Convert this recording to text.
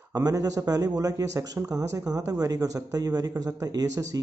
अब मैंने जैसे पहले बोला कि ये सेक्शन कहाँ से कहाँ तक वेरी कर सकता है, ये वेरी कर सकता है ए से सी।